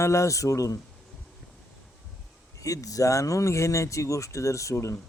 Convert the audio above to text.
सोडून, ही जाणून घेण्याची गोष्ट जर सोडून.